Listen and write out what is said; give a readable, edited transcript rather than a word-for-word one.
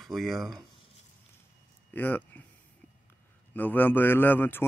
For y'all. Yep. November 11,